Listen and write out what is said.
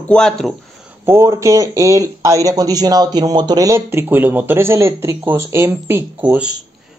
4, porque el aire acondicionado tiene un motor eléctrico y los motores eléctricos en picos